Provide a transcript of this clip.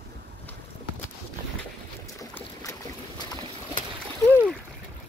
Woo!